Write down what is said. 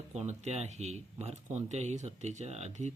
भारत कोणत्याही सत्तेच्या अधीन.